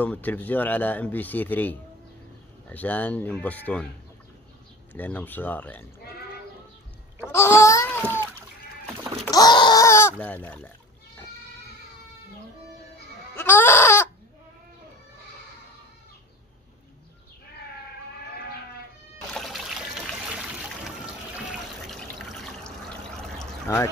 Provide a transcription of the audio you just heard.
التلفزيون على MBC 3 عشان ينبسطون لأنهم صغار يعني. لا لا لا. هاي.